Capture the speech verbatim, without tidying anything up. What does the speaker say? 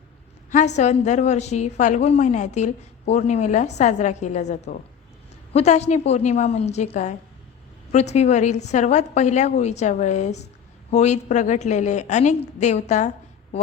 हा सण दरवर्षी फाल्गुन महिन्यातील पौर्णिमेला साजरा केला जातो. हुताशनी पौर्णिमा म्हणजे काय? पृथ्वीवरील सर्वात पहिल्या होळीच्या वेळेस होळीत प्रगटलेले अनेक देवता.